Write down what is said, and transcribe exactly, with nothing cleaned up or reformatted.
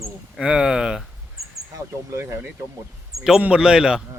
เออ ข้าวจมเลยแถวนี้จมหมด จมหมดเลยเหรอ?